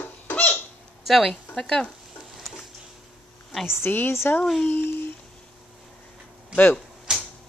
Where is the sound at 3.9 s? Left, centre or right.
Left.